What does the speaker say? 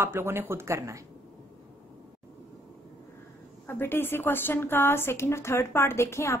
आप लोगों ने खुद करना है। अब बेटे इसी क्वेश्चन का सेकंड और थर्ड पार्ट देखें। आप।